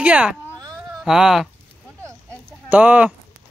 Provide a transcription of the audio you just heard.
क्या? हाँ, तो।